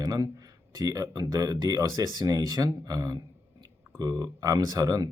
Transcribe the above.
The assassination, 그 암살은.